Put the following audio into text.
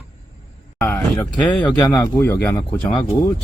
이렇게 여기 하나 하고 여기 하나 고정하고.